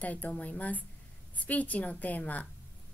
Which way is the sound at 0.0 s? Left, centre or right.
Centre.